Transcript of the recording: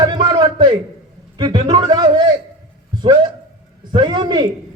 अभिमान वाटतंय की दिंद्रुड गाव हे संयमी.